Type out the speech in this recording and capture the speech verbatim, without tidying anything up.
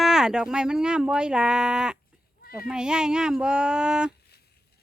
ดอกไม้มันงามบ่อยล่ะ ดอกไม้ย่ายงามบ่